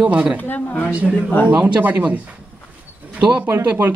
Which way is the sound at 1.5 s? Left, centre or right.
Right.